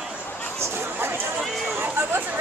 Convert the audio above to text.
I wasn't.